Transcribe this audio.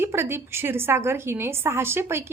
प्रदीप क्षीरसागर हिने 600 पैकी.